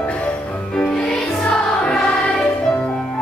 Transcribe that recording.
It's alright.